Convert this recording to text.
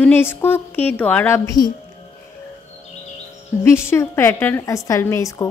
UNESCO के द्वारा भी विश्व पर्यटन स्थल में इसको।